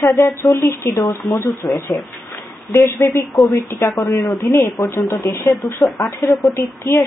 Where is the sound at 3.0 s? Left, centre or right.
Left.